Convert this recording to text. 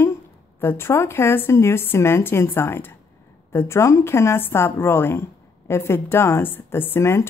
The truck has new cement inside. The drum cannot stop rolling. If it does, the cement